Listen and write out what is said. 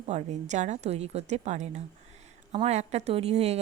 পারবেন যারা তৈরি করতে পারে না। আমার একটা তৈরি হয়ে গেল।